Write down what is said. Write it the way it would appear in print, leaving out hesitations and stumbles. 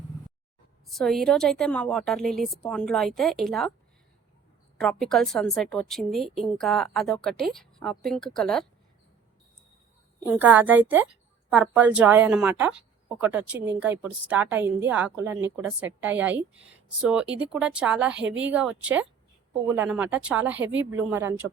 So ఈరోజు అయితే మా వాటర్ లిలీస్ పాండ్లో అయితే ఇలా ట్రాపికల్ సన్సెట్ వచ్చింది. ఇంకా అదొకటి పింక్ కలర్, ఇంకా అదైతే పర్పల్ జాయ్ అనమాట ఒకటి వచ్చింది. ఇంకా ఇప్పుడు స్టార్ట్ అయింది, ఆకులన్నీ కూడా సెట్ అయ్యాయి. సో ఇది కూడా చాలా హెవీగా వచ్చే పువ్వులు అనమాట, చాలా హెవీ బ్లూమర్ అని.